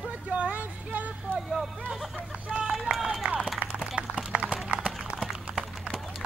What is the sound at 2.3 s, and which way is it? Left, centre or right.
Speech, right.